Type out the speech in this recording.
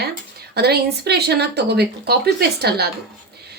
ಅದನ್ನು ಇನ್ಸ್ಪಿರೇಷನ್ ಆಗಿ ತೊಗೋಬೇಕು, ಕಾಪಿ ಪೇಸ್ಟ್ ಅಲ್ಲ ಅದು.